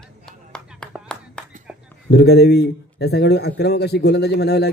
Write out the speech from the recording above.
दुर्गादेवी या संघाकडून आक्रमक अशी गोलंदाजी म्हणावी लागेल.